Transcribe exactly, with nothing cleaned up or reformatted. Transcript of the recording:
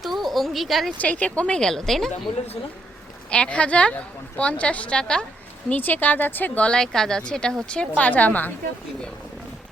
তো অঙ্গীকারের চাইতে কমে গেল, তাই না? এক হাজার পঞ্চাশ টাকা। নিচে কাজ আছে, গলায় কাজ আছে। এটা হচ্ছে পাজামা।